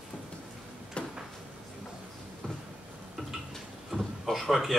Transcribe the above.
Alors, je crois qu'il y